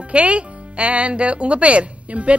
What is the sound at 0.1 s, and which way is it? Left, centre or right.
Speech, right.